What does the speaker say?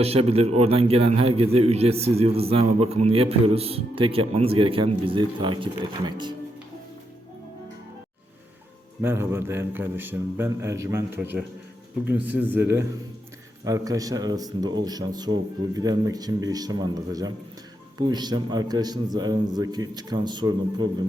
Ulaşabilir. Oradan gelen herkese ücretsiz yıldızname bakımını yapıyoruz. Tek yapmanız gereken bizi takip etmek. Merhaba değerli kardeşlerim, ben Ercüment Hoca. Bugün sizlere arkadaşlar arasında oluşan soğukluğu gidermek için bir işlem anlatacağım. Bu işlem arkadaşınızla aranızdaki çıkan sorunu, problemi